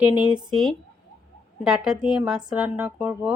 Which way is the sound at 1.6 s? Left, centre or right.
Centre.